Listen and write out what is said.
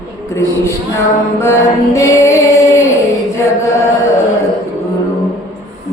કૃષ્ણં Vande Jagadguru.